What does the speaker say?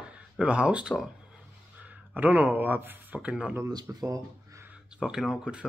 Bit of a house tour. I don't know, I've fucking not done this before. It's fucking awkward.